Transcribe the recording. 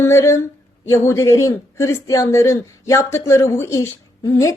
Onların, Yahudilerin, Hristiyanların yaptıkları bu iş ne?